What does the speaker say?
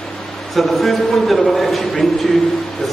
So the first point that I want to actually bring to you is